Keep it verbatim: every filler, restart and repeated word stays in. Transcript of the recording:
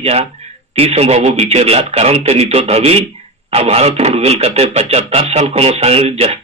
ᱛᱤᱥ ᱦᱚᱸ ᱵᱟᱵᱚ ᱵᱤᱪᱟᱹᱨ ᱞᱟᱫ ᱠᱟᱨᱚᱱ ᱛᱮ ᱱᱤᱛᱚᱜ ᱫᱷᱟᱹᱵᱤᱡ ᱟᱨ ᱵᱷᱟᱨᱚᱛ ᱯᱷᱩᱨᱜᱟᱹᱞ ᱠᱟᱛᱮ ᱯᱚᱪᱟᱛᱛᱟᱨ ᱥᱟᱞ ᱠᱷᱚᱱ ᱥᱟᱸᱜ।